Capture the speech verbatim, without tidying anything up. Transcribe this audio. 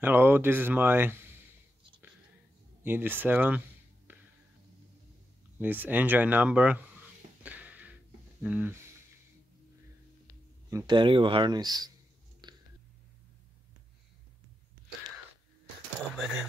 Hello, this is my E D seven. This engine number in interior harness.